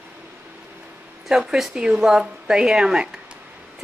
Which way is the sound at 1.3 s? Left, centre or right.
Centre.